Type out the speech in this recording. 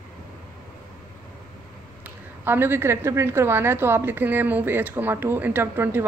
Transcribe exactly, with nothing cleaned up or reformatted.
आपने कोई character print करवाना है तो आप लिखेंगे move A H comma two interrupt twenty.